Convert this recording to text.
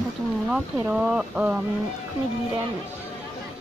Uno, però, come dire.